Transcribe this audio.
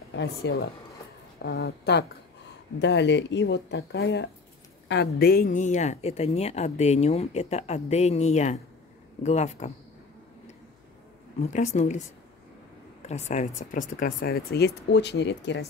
Осела. Так, далее. И вот такая адения. Это не адениум, это адения. Главка. Мы проснулись. Красавица, просто красавица. Есть очень редкие растения.